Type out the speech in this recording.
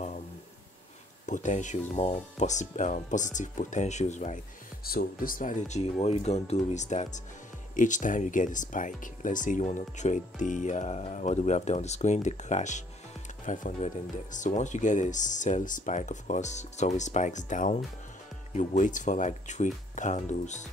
potentials, more positive potentials, right? So this strategy, what you're going to do is that each time you get a spike, let's say you want to trade the what do we have there on the screen, the Crash 500 index. So once you get a sell spike, of course it's always spikes down, you wait for like 3 candles.